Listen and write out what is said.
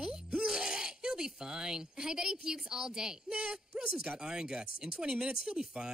He'll be fine. I bet he pukes all day. Nah, Broso's got iron guts. In 20 minutes, he'll be fine.